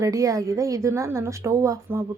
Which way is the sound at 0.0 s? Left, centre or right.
Right.